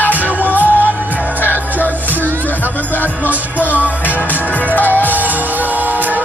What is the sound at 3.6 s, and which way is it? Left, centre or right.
Music, right.